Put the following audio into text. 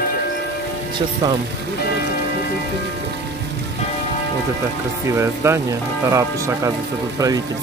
Часам. Вот это красивое здание. Это ратуша, оказывается, тут правительство.